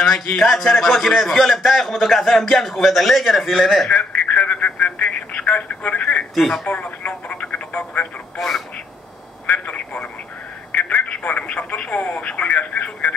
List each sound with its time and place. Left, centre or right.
0.0 s a man's voice: centre
3.9 s telephone: left
6.3 s a man's voice: centre
6.7 s telephone: left
8.4 s a sound: centre
9.5 s telephone: left
11.1 s speech: left